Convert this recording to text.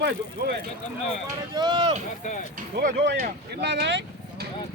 જોવે જોવે જોવે અહીંયા. કેટલા થાય?